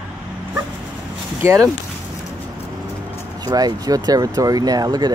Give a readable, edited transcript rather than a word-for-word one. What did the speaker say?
You get him? That's right, it's your territory now. Look at that.